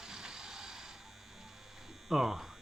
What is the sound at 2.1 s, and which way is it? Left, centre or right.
Speech, centre.